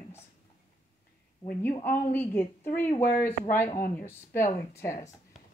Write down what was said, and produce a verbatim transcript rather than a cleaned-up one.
When you only get three words right on your spelling test.